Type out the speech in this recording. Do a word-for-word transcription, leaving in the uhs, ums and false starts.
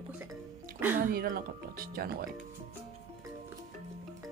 こんなにいらなかった。ちっちゃいのがいい。